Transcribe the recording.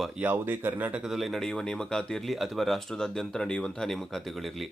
ಯಾವುದೇ ಕರ್ನಾಟಕದಲ್ಲಿ ನಡೆಯುವ ನೇಮಕಾತಿ ಇರಲಿ ಅಥವಾ ರಾಷ್ಟ್ರದಾದ್ಯಂತ ನಡೆಯುವಂತಹ ನೇಮಕಾತಿಗಳಿರಲಿ.